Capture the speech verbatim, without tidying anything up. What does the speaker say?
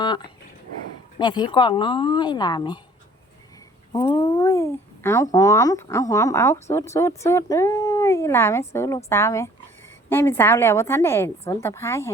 ะ แม่ถือกล้องน้อยล่ะแม่ โอ้ย เอาหอม เอาหอม เอาสุดสุดสุดเอ้ยหล่าแม่ซื้อลูกสาวแม่ แม่เป็นสาวแล้วว่าท่านได้สนตะพายให้